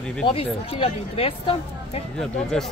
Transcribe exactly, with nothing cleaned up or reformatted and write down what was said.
Ovi su hiljadu dvesta. hiljadu dvesta.